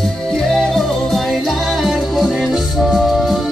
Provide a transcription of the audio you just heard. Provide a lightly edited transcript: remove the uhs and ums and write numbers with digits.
Quiero bailar con el sol.